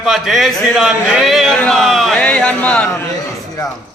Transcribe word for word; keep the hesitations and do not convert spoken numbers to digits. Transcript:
Jai Sriram, Jai Hanuman. Jai Hanuman. Sriram.